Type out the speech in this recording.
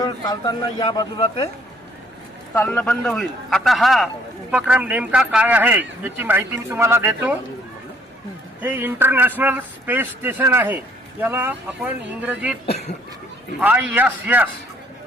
चालताना या बाजूला ते चालणं बंद होईल. आता हा उपक्रम नेमका काय आहे याची माहिती मी तुम्हाला देतो. हे international space station आहे. याला आपण इंग्रजीत ISS.